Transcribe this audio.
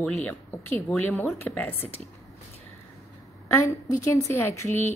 Volume, okay, volume or capacity. And we can say actually